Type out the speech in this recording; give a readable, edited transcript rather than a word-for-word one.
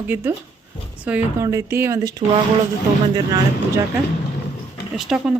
ಹೋಗಿದ್ದು. ಸೊ ಇವು ತೊಗೊಂಡೈತಿ. ಒಂದಿಷ್ಟು ಹೂವಾಗಳದು ತೊಗೊಂಬಂದಿರಿ ನಾಳೆ ಪೂಜಾಕ. ಎಷ್ಟಕ್ಕೊಂದು.